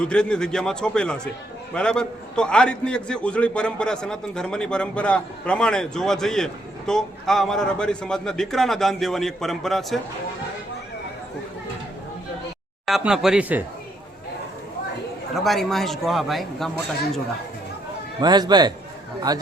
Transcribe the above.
દુધરેજની જગ્યામાં છોપેલા છે, બરાબર. તો આ રીતની એક જે ઉજળી પરંપરા, સનાતન ધર્મની પરંપરા પ્રમાણે જોવા જઈએ તો આ અમારા રબારી સમાજના દીકરાના દાન દેવાની એક પરંપરા છે. આપનો પરિચય? રબારી મહેશ ગોહાભાઈ, ગામ મોટા ઝીંઝુડા. મહેશભાઈ.